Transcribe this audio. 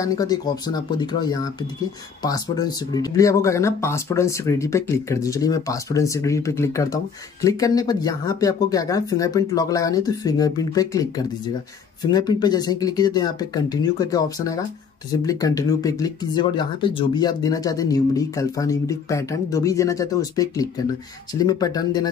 आने का एक ऑप्शन आपको दिख रहा है, यहाँ पे देखिए password and security. आपको क्या करना है, password and security पे क्लिक कर दीजिए। चलिए मैं password and security पे क्लिक करता हूँ। क्लिक करने के बाद यहाँ पे आपको क्या करना है, फिंगरप्रिंट लॉक लगानी है तो फिंगरप्रिंट पे क्लिक कर दीजिएगा। फिंगरप्रिंट पे जैसे ही क्लिक कीजिए तो यहाँ पे कंटिन्यू करके ऑप्शन आएगा, तो सिंपली कंटिन्यू पे क्लिक कीजिएगा और यहाँ पे जो भी आप देना चाहते हैं numeric, alpha numeric, pattern जो भी देना चाहते हो उस पर क्लिक करना। चलिए मैं पैटर्न देना।